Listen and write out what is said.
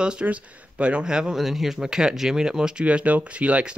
Posters, but I don't have them. And then here's my cat Jimmy that most of you guys know because he likes to